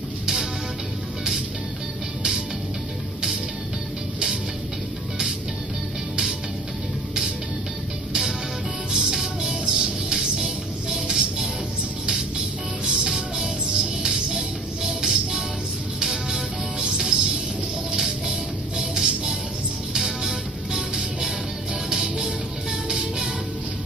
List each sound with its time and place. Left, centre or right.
8.1 s music: right